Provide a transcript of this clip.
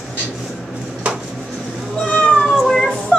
Wow, we're